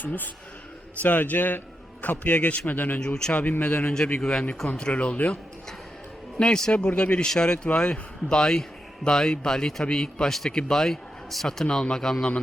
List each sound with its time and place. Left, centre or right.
0.0 s a man's voice: left
4.2 s a man's voice: centre